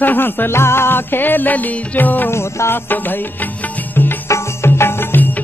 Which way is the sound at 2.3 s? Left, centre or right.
Left.